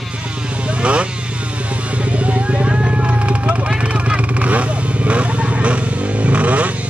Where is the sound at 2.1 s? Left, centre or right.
Right.